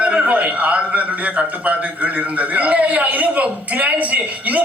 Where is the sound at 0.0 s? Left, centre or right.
Right.